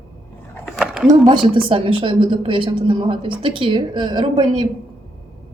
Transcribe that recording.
Ну, бачите самі, що я буду пояснювати намагатись. Такі рубані.